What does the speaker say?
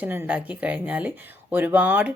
ഉണ്ടാക്കി കഴിഞ്ഞാൽ ഒരുപാട്.